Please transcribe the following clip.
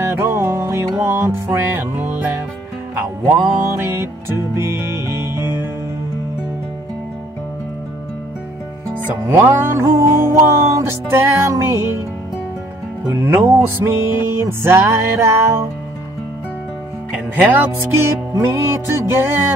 Only one friend left, I want it to be you. Someone who understands me, who knows me inside out, and helps keep me together.